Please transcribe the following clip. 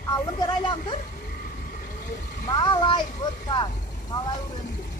Аллын бери айландыр. Ма алай, вот так. Ма алай юренигиз.